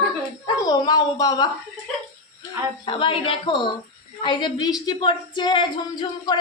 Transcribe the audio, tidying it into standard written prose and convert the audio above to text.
ও মা, ও বাবা, আর সবাই দেখো, এই যে বৃষ্টি পড়ছে ঝুমঝুম করে।